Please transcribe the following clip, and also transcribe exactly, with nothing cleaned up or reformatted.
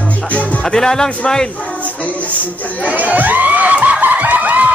Ate Lalang, smile!